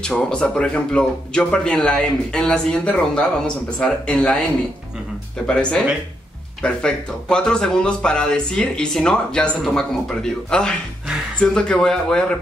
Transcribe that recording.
O sea, por ejemplo, yo perdí en la M. En la siguiente ronda vamos a empezar en la N. ¿Te parece? Ok. Perfecto. 4 segundos para decir y si no, ya se toma como perdido. Ay, siento que voy a